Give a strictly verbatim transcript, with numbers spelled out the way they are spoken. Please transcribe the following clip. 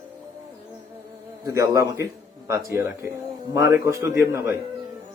যদি আল্লাহ আমাকে বাঁচিয়ে রাখে। মারে কষ্ট দিয়েন না ভাই।